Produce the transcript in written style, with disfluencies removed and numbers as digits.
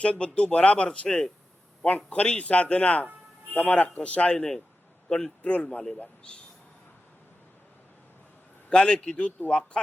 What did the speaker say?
બધું બરાબર છે, પણ ખરી સાધના તમારા કષાયને કંટ્રોલમાં લેવાની છે. કાલે કીધું તું આખા.